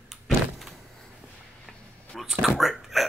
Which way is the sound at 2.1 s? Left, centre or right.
Centre.